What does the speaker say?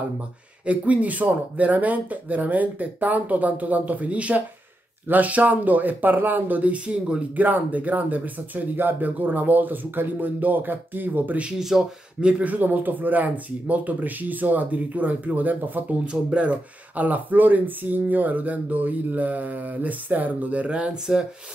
E quindi sono veramente, veramente tanto, tanto, tanto felice. Lasciando e parlando dei singoli, grande, grande prestazione di Gabbi ancora una volta su Kalimuendo, cattivo, preciso. Mi è piaciuto molto Florenzi, molto preciso, addirittura nel primo tempo ha fatto un sombrero alla Florenzinho, eludendo l'esterno del Rennes.